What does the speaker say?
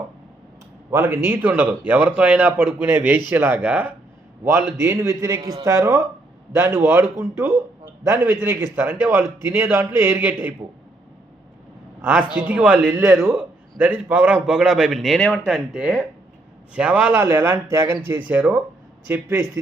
వాళ్ళకి నీతి ఉండదు. ఎవరితో అయినా పడుకునే వేశ్యలాగా వాళ్ళు దేన్ని వ్యతిరేకిస్తారో దాన్ని వాడుకుంటూ దాన్ని వ్యతిరేకిస్తారు. అంటే వాళ్ళు తినే దాంట్లో ఏరిగే టైపు. ఆ స్థితికి వాళ్ళు వెళ్ళారు. That is power of Bogoda Bible. నేనేమంటా అంటే సేవాలాలు ఎలాంటి త్యాగం చేశారో చెప్పే స్థితి.